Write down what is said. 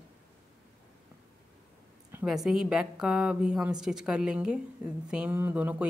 वैसे ही बैक का भी हम स्टिच कर लेंगे, सेम दोनों को।